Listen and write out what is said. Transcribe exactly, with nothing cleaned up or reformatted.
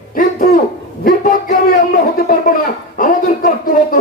কিন্তু বিপদগামী আমরা হতে পারবো না। আমাদের ঐক্যবদ্ধ।